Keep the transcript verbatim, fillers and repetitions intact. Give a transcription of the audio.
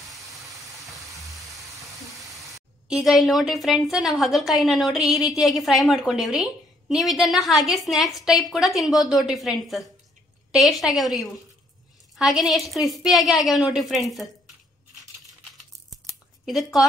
ಈಗ ಇಲ್ಲಿ ನೋಡ್ರಿ ಫ್ರೆಂಡ್ಸ್, ನಾವು ಹಾಗಲಕಾಯಿನ ನೋಡ್ರಿ ಈ ರೀತಿಯಾಗಿ ಫ್ರೈ ಮಾಡ್ಕೊಂಡೇವ್ರಿ. ನೀವು ಇದನ್ನ ಹಾಗೆ ಸ್ನ್ಯಾಕ್ಸ್ ಟೈಪ್ ಕೂಡ ತಿನ್ಬೋದು ನೋಡ್ರಿ ಫ್ರೆಂಡ್ಸ್. ಟೇಸ್ಟ್ ಆಗ್ಯಾವ್ರಿ ಇವು. ಹಾಗೇನೆ ಎಷ್ಟು ಕ್ರಿಸ್ಪಿಯಾಗಿ ಆಗ್ಯಾವ ನೋಡ್ರಿ ಫ್ರೆಂಡ್ಸ್. ಇದಕ್ಕೆ.